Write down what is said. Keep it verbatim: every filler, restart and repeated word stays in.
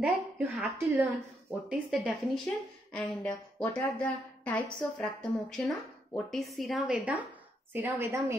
That you have to learn what is the definition and uh, what are the types of Rakta Mokshana, what is Siravedha. Siravedha.